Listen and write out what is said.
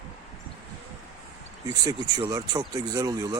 Yüksek uçuyorlar. Çok da güzel oluyorlar.